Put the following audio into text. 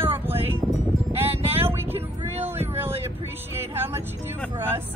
Terribly. And now we can really, really appreciate how much you do for us.